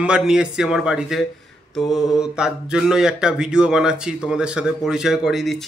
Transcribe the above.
Member নিয়ে এসেছি আমার বাড়িতে, তো তার জন্যই একটা ভিডিও বানাচ্ছি, তোমাদের সাথে পরিচয় করিয়ে দিচ্ছি।